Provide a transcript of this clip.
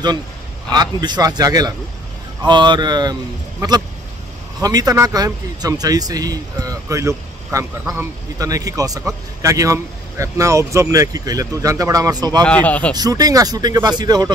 जौन आत्मविश्वास जागेला नु। और मतलब हम ई ना कहेम कि चमचई से ही कई लोग काम करता, हम ई नहीं कह सकत, क्या हम इतना ऑब्जर्व नहीं कैले। तो जानते बड़ा हमार स्वभाव की शूटिंग आ शूटिंग के बाद सीधे होटल।